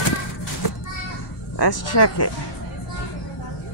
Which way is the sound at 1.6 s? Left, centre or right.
Left.